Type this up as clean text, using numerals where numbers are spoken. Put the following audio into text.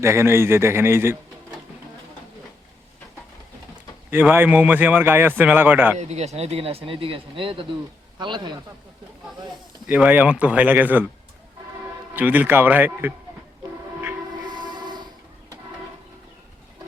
দেখেন এই যে, দেখেন এই যে, এ ভাই মৌমাছি আমার গায়ে আসছে মেলা কয়টা। এদিকে আসেন, এদিকে আসেন, এদিকে আসেন। এ দাদু থাকলে থাকেন। এ ভাই আমার তো ভয় লাগে, চল চুদিল কামড়ায়।